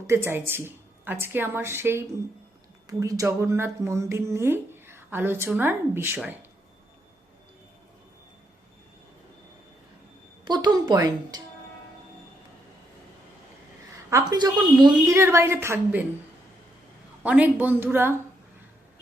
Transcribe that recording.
করতে চাইছি। আজকে আমার সেই পুরী জগন্নাথ মন্দির নিয়েই আলোচনার বিষয়। প্রথম পয়েন্ট, আপনি যখন মন্দিরের বাইরে থাকবেন, অনেক বন্ধুরা।